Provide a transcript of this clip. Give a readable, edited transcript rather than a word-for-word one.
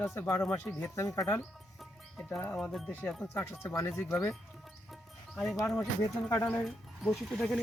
হচ্ছে 12 মাসি ভিয়েতনামি কাঁঠাল। এটা আমাদের দেশে এখন চাষ হচ্ছে বাণিজ্যিকভাবে। আর এই 12 মাসি ভিয়েতনামি কাঁঠালের বৈশিষ্ট্য দেখেন।